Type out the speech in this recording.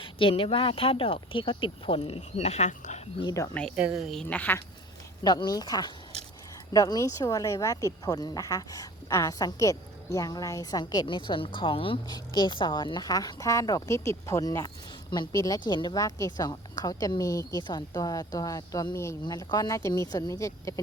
เห็นได้ว่าถ้าดอกที่เขาติดผลนะคะ มีดอกไหนเอ่ยนะคะ ดอกนี้ค่ะ ดอกนี้ชัวร์เลยว่าติดผลนะคะ สังเกตอย่างไรสังเกตในส่วนของเกสรนะคะ ถ้าดอกที่ติดผลเนี่ยเหมือนปีนแล้วจะเห็นได้ว่าเกสรเขาจะมีเกสรตัวเมียอยู่นั้นแล้วก็น่าจะมีส่วนนี้จะเป็น